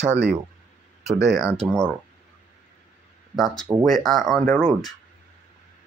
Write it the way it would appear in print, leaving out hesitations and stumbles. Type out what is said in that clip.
Tell you today and tomorrow that we are on the road.